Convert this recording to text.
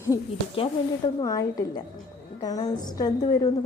ഇരിക്കാൻ വേണ്ടിയിട്ടൊന്നും ആയിട്ടില്ല, കാരണം സ്ട്രെങ്ത് വരുമെന്ന്.